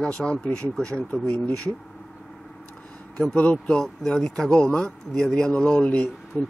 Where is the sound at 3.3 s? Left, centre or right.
Left.